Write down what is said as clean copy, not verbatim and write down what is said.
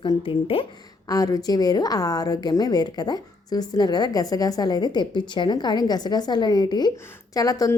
తింటే ఆ రుచి వేరు, ఆ ఆరోగ్యమే వేరు కదా. చూస్తున్నారు కదా, గసగసాలు అయితే తెప్పించాను. కానీ గసగసాలు అనేటివి చాలా తొందరగా.